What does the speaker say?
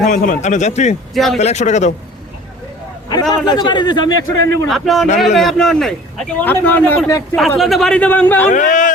থামেন থামেন, আপনি যাত্রী? তাহলে 100 টাকা দাও। আরে পাঁচ লাখ বাড়ি দিয়েছে, আমি 100 টাকা নেবো না। আপনার অন্যায় ভাই, আপনার অন্যায়। আচ্ছা, অন্যায় আপনার অন্যায়, আপনি 1 পাঁচ লাখ বাড়িতে ভাঙবে। এই!